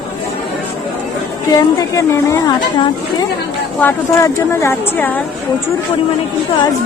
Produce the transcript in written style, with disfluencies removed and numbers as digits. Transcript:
Train থেকে নেমে হাঁটতে হাঁটতে অটো ধরার জন্য যাচ্ছি, আর প্রচুর পরিমাণে কিন্তু আজ।